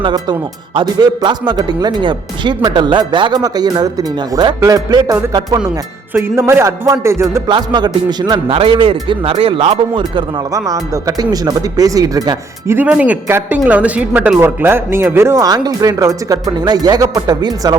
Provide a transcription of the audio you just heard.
நகர்த்தணும். அதுவே பிளாஸ்மா கட்டிங்கில் நீங்கள் ஷீட் மெட்டலில் வேகமாக கையை நகர்த்தினீங்கன்னா கூட பிளேட்டை வந்து கட் பண்ணுங்க. ஸோ இந்த மாதிரி அட்வான்டேஜ் வந்து பிளாஸ்மா கட்டிங் மிஷினில் நிறையவே இருக்குது. நிறைய லாபமும் இருக்கிறதுனால தான் நான் அந்த கட்டிங் மிஷினை பற்றி பேசிக்கிட்டு இருக்கேன். இதுவே நீங்கள் கட்டிங்கில் வந்து ஷீட் மெட்டல் ஒர்க்கில் நீங்கள் வெறும் ஆங்கிள் கிரைண்டரை வச்சு கட் பண்ணீங்கன்னா ஏகப்பட்ட வீல் செலவு.